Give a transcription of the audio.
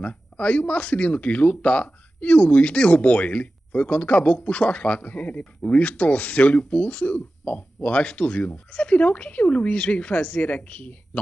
Né? Aí o Marcelino quis lutar e o Luiz derrubou ele. Foi quando o caboclo puxou a faca. O Luiz torceu-lhe o pulso e, bom, o resto tu viu, não? Mas afinal, o que o Luiz veio fazer aqui?